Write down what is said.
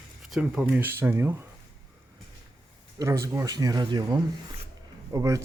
W tym pomieszczeniu rozgłośnię radiową. Obecnie.